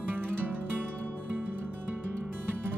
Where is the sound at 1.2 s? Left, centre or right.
Right.